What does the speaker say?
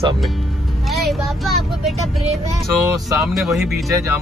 सामने। अरे बाबा, आपका बेटा ब्रेव है। सामने वही बीच है जहाँ।